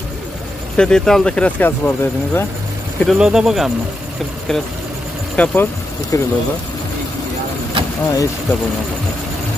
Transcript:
Bitta detalda kraskasi bor dedingiz, a? Kriloda bo'lganmi? Kapot bu kriloda. Ha, eshikda bo'lgan faqat.